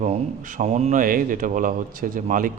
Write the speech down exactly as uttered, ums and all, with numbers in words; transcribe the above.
এবং সমন্বয়ে যেটা বলা হচ্ছে যে মালিক।